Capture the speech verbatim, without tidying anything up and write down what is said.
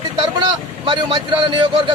తరపున మరియు మంచిర్యాల నియోజకవర్గ.